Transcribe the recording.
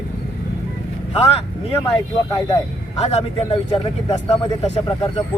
हा नियम आहे किंवा कायदा आहे. आज आम्ही त्यांना विचारलं की दस्तामध्ये तशा प्रकारचा.